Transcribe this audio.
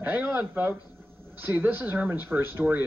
Hang on, folks. See, this is Herman's first story.